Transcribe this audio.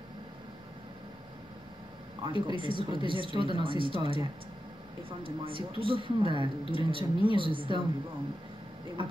Eu preciso proteger toda a nossa história. Se tudo afundar durante a minha gestão, a